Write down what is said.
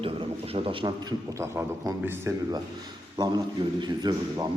Dövrəmə qoşa daşla bütün otaqlarda kombi sistemi və laminat gördüyünüz kimi zövqlü laminat.